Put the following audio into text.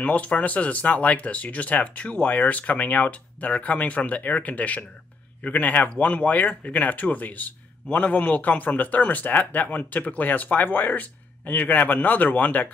In most furnaces, it's not like this. You just have two wires coming out that are coming from the air conditioner. You're going to have one wire, you're going to have two of these. One of them will come from the thermostat. That one typically has 5 wires. And you're going to have another one that